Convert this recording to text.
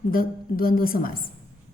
द्वंद्व समास.